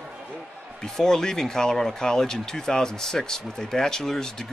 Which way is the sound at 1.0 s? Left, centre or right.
Centre.